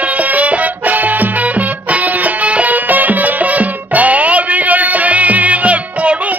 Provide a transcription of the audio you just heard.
பாவிகள் செய்த கொடும்.